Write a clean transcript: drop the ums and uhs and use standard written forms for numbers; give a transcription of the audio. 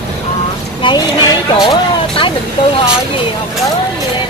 Ngay ngay chỗ tái định cư họ gì không đó gì.